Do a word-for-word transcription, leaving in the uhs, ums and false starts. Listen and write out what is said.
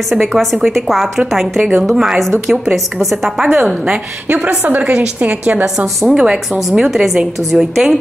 Perceber que o A cinquenta e quatro tá entregando mais do que o preço que você tá pagando, né? E o processador que a gente tem aqui é da Samsung, o Exynos mil trezentos e oitenta.